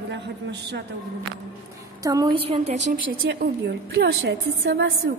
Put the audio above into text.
Choć masz szatę grubą. To mój świąteczny przecie ubiór. Proszę, cycowa suknia.